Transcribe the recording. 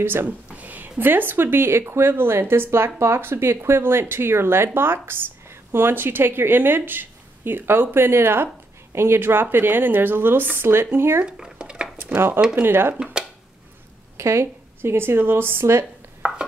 Use them. This would be equivalent, this black box would be equivalent to your lead box. Once you take your image, you open it up and you drop it in, and there's a little slit in here. I'll open it up. Okay, so you can see the little slit.